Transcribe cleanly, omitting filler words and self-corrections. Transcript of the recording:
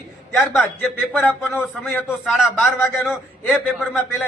ત્યારબાદ જે પેપર આપવાનો સમય હતો 12:30 વાગ્યાનો, એ પેપરમાં પહેલા.